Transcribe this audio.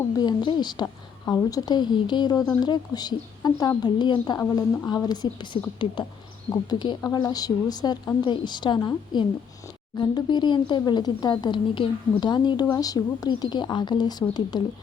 ಗುಬ್ಬಿ ಅಂದರೆ ಇಷ್ಟ. ಅವಳ ಜೊತೆ ಹೀಗೆ ಇರೋದಂದ್ರೆ ಖುಷಿ ಅಂತ ಬಳ್ಳಿಯಂತ ಅವಳನ್ನು ಆವರಿಸಿ ಪಿಸುಗುಟ್ಟಿದ್ದ. ಗುಬ್ಬಿಗೆ ಅವಳ ಶಿವು ಸರ್ ಅಂದರೆ ಇಷ್ಟನಾ ಎಂದು. ಗಂಡುಬೀರಿಯಂತೆ ಬೆಳೆದಿದ್ದ ಧರಣಿಗೆ ಮುದ ನೀಡುವ ಶಿವು ಪ್ರೀತಿಗೆ ಆಗಲೇ ಸೋತಿದ್ದಳು.